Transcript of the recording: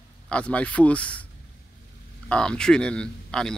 as my first training animal.